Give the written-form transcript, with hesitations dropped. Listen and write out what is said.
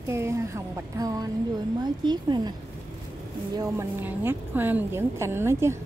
Cây hồng bạch hoa anh vui mới chiết lên nè. Mình vô mình ngắt hoa mình dưỡng cành nó chứ.